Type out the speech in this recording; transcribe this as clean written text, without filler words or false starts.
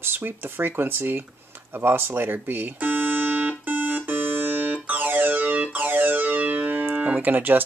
Sweep the frequency of oscillator B, and we can adjust